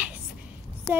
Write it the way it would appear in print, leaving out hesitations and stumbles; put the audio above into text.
So.